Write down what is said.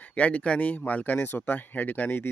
या ठिकाणी मालकाने स्वतः या ठिकाणी ती.